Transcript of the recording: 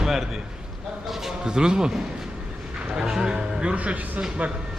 Verdiği. Duydunuz mu? Bak şimdi görüş açısı bak.